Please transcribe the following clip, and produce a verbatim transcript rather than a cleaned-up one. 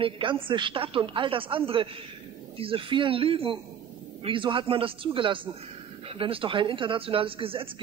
Ganze Stadt und all das andere. Diese vielen Lügen. Wieso hat man das zugelassen, wenn es doch ein internationales Gesetz gibt?